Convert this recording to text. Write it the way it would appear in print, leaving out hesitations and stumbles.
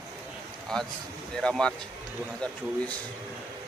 आज 13 मार्च 2024.